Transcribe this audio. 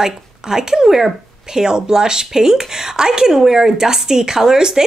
Like, I can wear pale blush pink. I can wear dusty colors. They